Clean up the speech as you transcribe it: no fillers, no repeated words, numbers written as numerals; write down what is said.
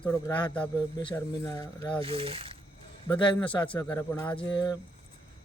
થોડોક રાહત આપે, 2-4 મહિના રાહ જોવે, બધા એમને સાથ સહકાર. પણ આજે.